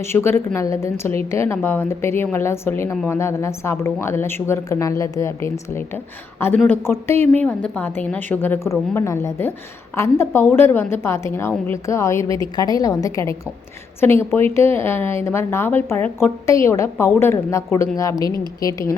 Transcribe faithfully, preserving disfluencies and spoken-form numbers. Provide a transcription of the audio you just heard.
சுகருக்கு நல்லதுன்னு சொல்லிட்டு நம்ம வந்து பெரியவங்கெல்லாம் சொல்லி நம்ம வந்து அதெல்லாம் சாப்பிடுவோம். அதெல்லாம் சுகருக்கு நல்லது அப்படின்னு சொல்லிட்டு அதனோட கொட்டையுமே வந்து பார்த்திங்கன்னா சுகருக்கு ரொம்ப நல்லது. அந்த பவுடர் வந்து பார்த்திங்கன்னா உங்களுக்கு ஆயுர்வேதிக் கடையில் வந்து கிடைக்கும். ஸோ நீங்கள் போயிட்டு இந்த மாதிரி நாவல் பழ கொட்டையோட பவுடர் இருந்தால் கொடுங்க அப்படின்னு நீங்கள் கேட்டிங்கன்னா.